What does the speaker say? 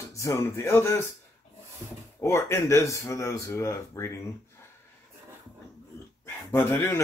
Zone of the Elders, or Enders for those who are reading. But I do know.